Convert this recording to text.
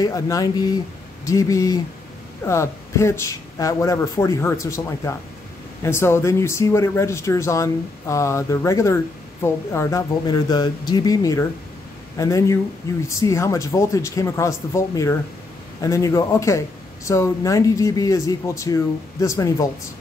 A 90 dB pitch at whatever, 40 hertz or something like that. And so then you see what it registers on the regular volt, or not voltmeter, the dB meter. And then you see how much voltage came across the voltmeter. And then you go, okay, so 90 dB is equal to this many volts.